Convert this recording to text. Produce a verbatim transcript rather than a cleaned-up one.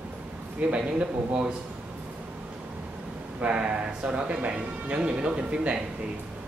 Khi các bạn nhấn double voice và sau đó các bạn nhấn những cái nốt trên phím đàn thì.